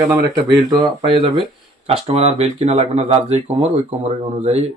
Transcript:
দামের একটা বেল্টও পেয়ে যাবে কাস্টমার, আর বেল্ট কিনা লাগবে না, যার যেই কোমর ওই কোমরের অনুযায়ী।